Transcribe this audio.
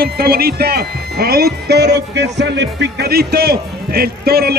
Bonita a un toro que sale picadito. El toro le